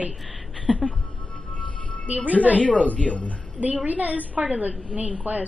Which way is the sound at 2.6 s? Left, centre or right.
Left.